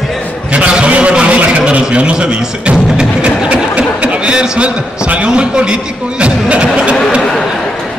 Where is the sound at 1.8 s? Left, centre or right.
Right.